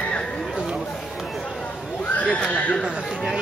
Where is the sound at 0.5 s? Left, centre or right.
Centre.